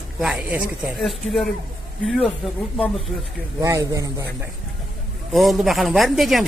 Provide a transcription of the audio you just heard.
Vay eski terzi. Eskileri biliyorsun, unutmamışsın eskileri. Vay benim vay vay. Oldu bakalım, var mı diyeceğim?